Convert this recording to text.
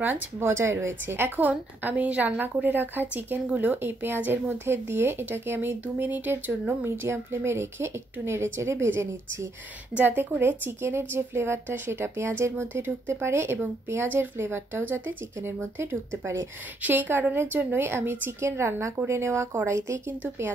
ক্রাঞ্চ বজায় রয়েছে। এখন আমি রান্না করে রাখা চিকেনগুলো এই পেঁয়াজের মধ্যে দিয়ে এটাকে আমি 2 মিনিটের জন্য মিডিয়াম ফ্লেমে রেখে একটু নেড়েচেড়ে ভেজে নিচ্ছি, যাতে করে চিকেনের যে ফ্লেভারটা সেটা পেঁয়াজের মধ্যে ঢুকতে পারে এবং পেঁয়াজের ফ্লেভারটাও যাতে চিকেনের মধ্যে ঢুকতে পারে। সেই কারণের জন্যই আমি চিকেন রান্না করে নেওয়া কড়াইতেই কিন্তু পেঁয়াজ।